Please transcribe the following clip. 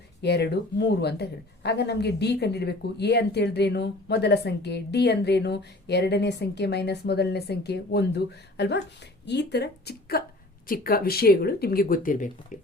2, 3 ಅಂತ ಹೇಳಿ. ಆಗ ನಮಗೆ ಡಿ ಕಂಡುಹಿಡಬೇಕು. ಎ ಅಂತ ಹೇಳಿದ್ರೇನು? ಮೊದಲ ಸಂಖ್ಯೆ. ಡಿ ಅಂದ್ರೇನು? ಎರಡನೇ ಸಂಖ್ಯೆ ಮೈನಸ್ ಮೊದಲನೇ ಸಂಖ್ಯೆ, 1 ಅಲ್ವಾ? ಈ ಥರ ಚಿಕ್ಕ ಚಿಕ್ಕ ವಿಷಯಗಳು ನಿಮಗೆ ಗೊತ್ತಿರಬೇಕು.